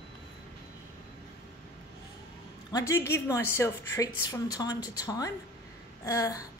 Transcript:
I do give myself treats from time to time, but